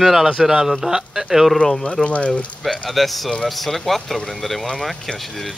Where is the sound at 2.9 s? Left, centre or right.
Centre.